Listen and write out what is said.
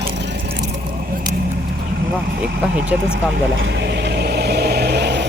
वा, एका ह्याच्यातच काम झाला.